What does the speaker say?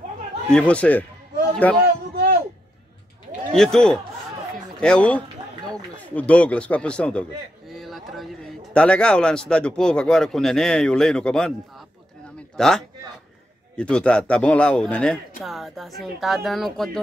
E você? Tá. E tu? É o? Douglas. O Douglas. Qual a posição, Douglas? É lateral direito. Tá legal lá na Cidade do Povo agora com o Neném e o Lei no comando? Tá, pô, treinamento. Tá? E tu, tá bom lá o Neném? Tá sim, tá dando conta do